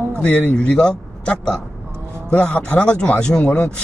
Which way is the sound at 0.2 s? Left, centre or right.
Left.